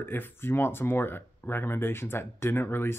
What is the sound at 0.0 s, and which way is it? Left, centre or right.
Speech, left.